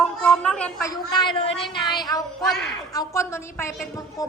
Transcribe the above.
วงกลมนักเรียนประยุกต์ได้เลยนี่ไง เอาก้นตัวนี้ไปเป็นวงกลม